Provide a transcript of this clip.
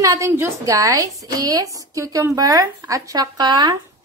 Natin juice guys is cucumber at saka